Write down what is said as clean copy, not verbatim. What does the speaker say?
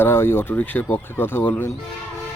যারা ওই অটোরিকশার পক্ষে কথা বলবেন।